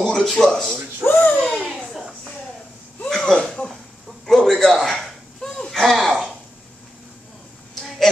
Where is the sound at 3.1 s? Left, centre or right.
Centre.